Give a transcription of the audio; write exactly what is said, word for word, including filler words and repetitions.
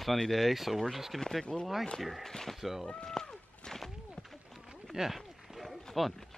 Sunny day, so we're just gonna take a little hike here. So, yeah, it's fun.